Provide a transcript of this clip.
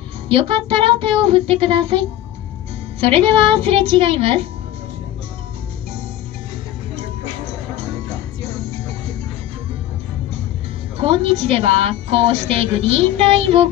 よかったら手を振ってください。それではすれ違います。今日ではこうしてグリーンラインを。